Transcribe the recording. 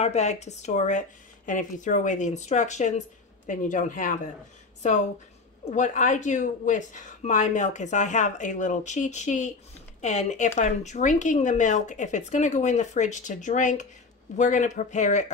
Bag to store it. And if you throw away the instructions, then you don't have it. So what I do with my milk is I have a little cheat sheet, and if I'm drinking the milk, if it's going to go in the fridge to drink, we're going to prepare it.